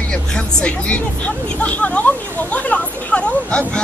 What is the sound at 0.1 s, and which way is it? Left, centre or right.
Speech, centre.